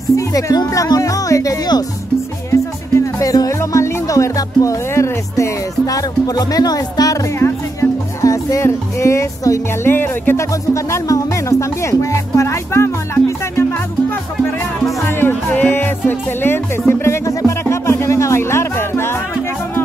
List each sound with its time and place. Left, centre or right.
0.1 s speech: left
2.5 s music: left
7.3 s music: left
9.8 s music: left
10.7 s music: left
15.0 s music: left